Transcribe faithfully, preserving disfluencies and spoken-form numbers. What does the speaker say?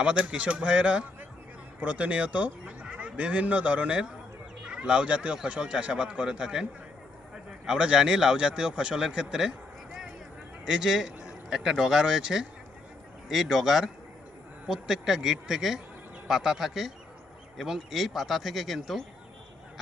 আমাদের কৃষক ভাইয়েরা প্রতিনিয়ত বিভিন্ন ধরনের লাউ জাতীয় ফসল চাষাবাদ করে থাকেন। আমরা জানি লাউ জাতীয় ফসলের ক্ষেত্রে এই যে একটা ডগা রয়েছে, এই ডগার প্রত্যেকটা গিট থেকে পাতা থাকে এবং এই পাতা থেকে কিন্তু।